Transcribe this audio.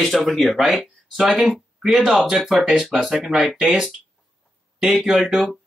Over here, right? So I can create the object for test class. So I can write test t equal to.